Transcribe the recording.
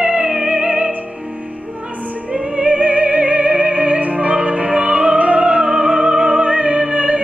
Das Lied von.